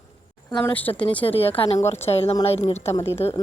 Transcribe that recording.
നമ്മുടെ ഇഷ്ടത്തിന് ചെറിയ കനം കുറച്ചായാലും നമ്മൾ അരിഞ്ഞെടുത്താൽ മതി. ഇത്.